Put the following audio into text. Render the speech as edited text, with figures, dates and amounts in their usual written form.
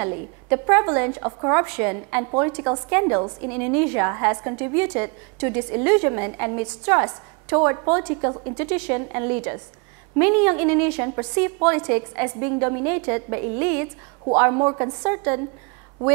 The prevalence of corruption and political scandals in Indonesia has contributed to disillusionment and mistrust toward political institutions and leaders. Many young Indonesians perceive politics as being dominated by elites who are more concerned with